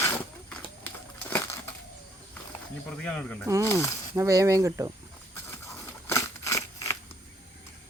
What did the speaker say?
ഇനി പുറത്തേക്ക് അങ്ങ് എടുക്കണ്ടേ? എന്നാ വേഗം വേഗം കിട്ടും.